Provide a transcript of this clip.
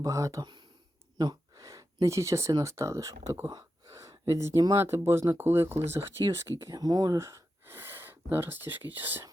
Багато. Ну, не ті часи настали, щоб тако відзнімати, бозна коли, коли захотів, скільки можеш. Зараз тяжкі часи.